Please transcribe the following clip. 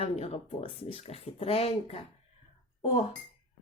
В нього посмішка хитренька. О!